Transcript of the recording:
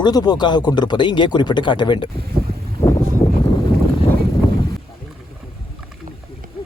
பொழுதுபோக்காக கொண்டிருப்பதை இங்கே குறிப்பிட்டு காட்ட வேண்டும்.